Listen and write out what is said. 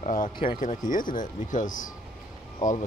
Can't connect to the internet because all of a